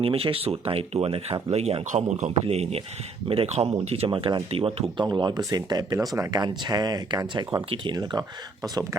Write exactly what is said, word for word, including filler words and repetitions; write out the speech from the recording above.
นี้ไม่ใช่สูตรตายตัวนะครับ และอย่างข้อมูลของพี่เลเนี่ยไม่ได้ข้อมูลที่จะมาการันตีว่าถูกต้อง ร้อยเปอร์เซ็นต์แต่เป็นลักษณะการแชร์ การใช้ความคิดเห็นแล้วก็ประสบการณ์